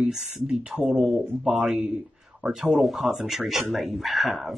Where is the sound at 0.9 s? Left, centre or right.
Centre.